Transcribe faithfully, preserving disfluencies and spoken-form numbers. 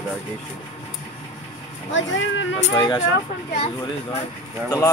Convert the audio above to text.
That gay shit. Well, do you remember that That's why he got shot. girl from It is what it is, dog. It's a lot.